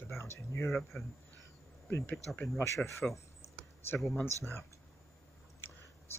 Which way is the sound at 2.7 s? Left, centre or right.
Left.